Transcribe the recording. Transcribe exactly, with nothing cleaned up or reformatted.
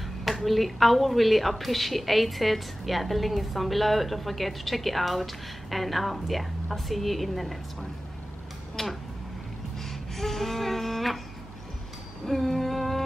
I really, I will really appreciate it. Yeah, the link is down below. Don't forget to check it out. And um, yeah, I'll see you in the next one. Mwah. Mwah.